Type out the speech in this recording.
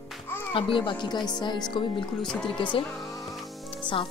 अब ये बाकी का हिस्सा है, इसको भी बिल्कुल उसी तरीके से साफ़।